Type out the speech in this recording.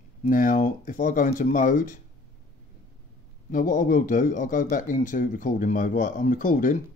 Now, if I go into mode, now what I will do, I'll go back into recording mode. Right, I'm recording.